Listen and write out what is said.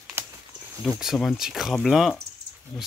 Donk, sa bann ti krab la, mo